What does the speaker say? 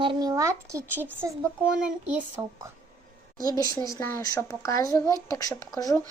Мармеладки, чіпси з беконом і сок. Я більш не знаю, що показувати, так що покажу.